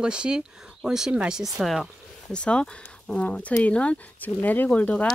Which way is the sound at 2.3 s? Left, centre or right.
Centre.